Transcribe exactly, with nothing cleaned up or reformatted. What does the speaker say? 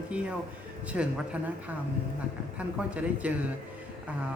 เที่ยวเชิงวัฒนธรรมนะคะท่านก็จะได้เจอ อ่า